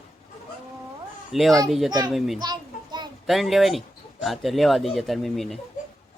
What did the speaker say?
લેવા દીજે તાર મમ્મીને. ત્રણ લેવાની? હા, તે લેવા દીજે તાર મમ્મીને.